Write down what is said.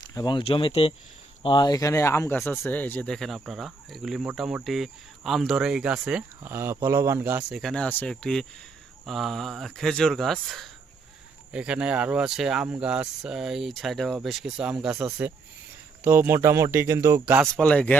এবং জমিতে এখানে আম গাছ আছে, এই যে দেখেন আপনারা, এগুলি মোটামুটি আম ধরে এই গাছে, ফলবান গাছ। এখানে আছে একটি খেজুর গাছ, এখানে আরও আছে আম গাছ, এই সাইডেও বেশ কিছু আম গাছ আছে। তো মোটামুটি কিন্তু গাছপালায় ঘেরা।